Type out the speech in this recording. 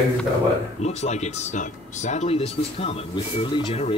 Kita tak buat. Looks like it's stuck. Sadly, this was common with early generations.